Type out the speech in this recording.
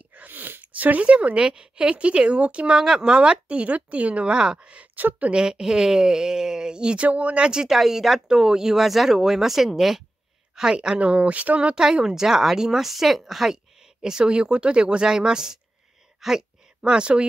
それでもね、平気で動き回っているっていうのは、ちょっとね、異常な事態だと言わざるを得ませんね。はい。人の体温じゃありません。はい。そういうことでございます。はい。まあ、そうい